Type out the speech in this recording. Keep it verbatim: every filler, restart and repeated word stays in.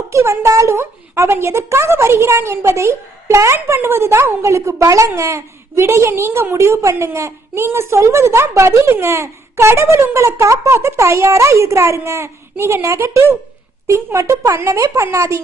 வந்தாலும் அவன் எதற்காக வருகிறான் என்பதை பிளான் பண்ணுவதுதான் உங்களுக்கு பலங்க. விடைய நீங்க முடிவு பண்ணுங்க. நீங்க சொல்வதுதான் பதிலுங்க. கடவுள் உங்களை காப்பாத்த தயாரா இருக்கிறாருங்க. நீங்க நெகட்டிவ் திங்க் மட்டும் பண்ணவே பண்ணாதீங்க.